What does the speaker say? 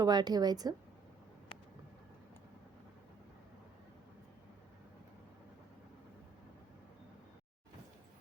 प्रवाळ ठेवायचं.